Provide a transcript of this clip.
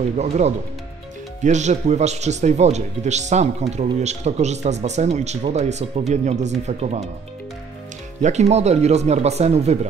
Ogrodu. Wiesz, że pływasz w czystej wodzie, gdyż sam kontrolujesz, kto korzysta z basenu i czy woda jest odpowiednio dezynfekowana. Jaki model i rozmiar basenu wybrać?